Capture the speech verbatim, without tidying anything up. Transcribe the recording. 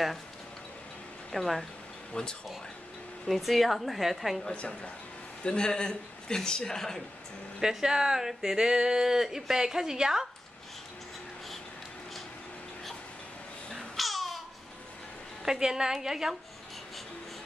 干嘛？我很丑哎。你自己要拿来探过。这样子啊，等等，变相，变相，对对，预备开始摇。快点啦，摇摇。